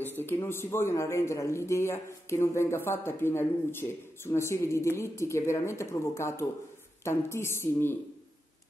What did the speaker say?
E che non si vogliono arrendere all'idea che non venga fatta piena luce su una serie di delitti che veramente ha provocato tantissimi.